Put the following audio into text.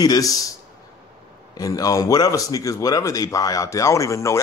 Adidas and whatever sneakers, whatever they buy out there. I don't even know.